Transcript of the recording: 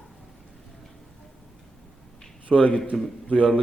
Sonra gittim duyarlı.